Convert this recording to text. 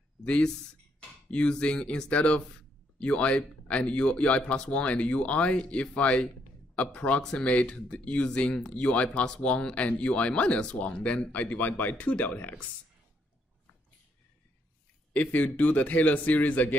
This using instead of ui and ui plus 1 and ui, if I approximate using ui plus 1 and ui minus 1, then I divide by 2 delta x. If you do the Taylor series again,